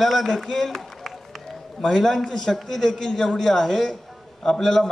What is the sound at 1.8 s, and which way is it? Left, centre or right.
A man's voice, centre.